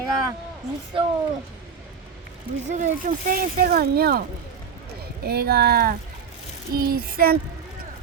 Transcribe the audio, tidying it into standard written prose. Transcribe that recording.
얘가 물속에 좀 세긴 세거든요. 얘가 이 센.